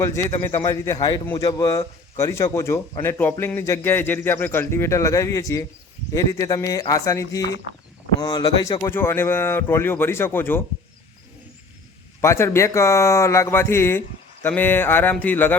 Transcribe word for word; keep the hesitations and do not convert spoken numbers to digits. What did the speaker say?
છે. તમે તમારી રીતે હાઇટ મુજબ અ, કરી શકો છો અને ટોપલિંગની જગ્યાએ જે રીતે આપણે કલ્ટિવેટર લગાવીએ છીએ એ રીતે તમે આસાનીથી અ, લગાવી શકો છો અને અ, ટ્રોલીઓ ભરી શકો છો. પાછળ બેક અ, લાગવાથી તમે આરામથી લગાવી.